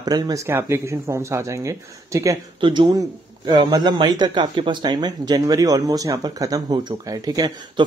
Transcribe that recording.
अप्रैल में इसके application forms आ जाएंगे, ठीक है। तो जून मतलब मई तक का आपके पास टाइम है, जनवरी ऑलमोस्ट यहाँ पर खत्म हो चुका है, ठीक है। तो।